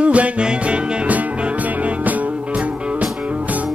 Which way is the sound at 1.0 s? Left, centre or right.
Right.